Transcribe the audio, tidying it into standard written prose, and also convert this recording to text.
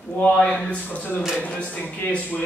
Y, and let's consider the interesting case where